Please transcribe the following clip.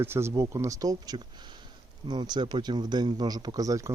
Збоку на стовпчик. Ну, це я потім в день можу показати.